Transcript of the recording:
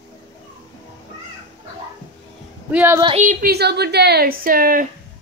We have a ipis over there, sir.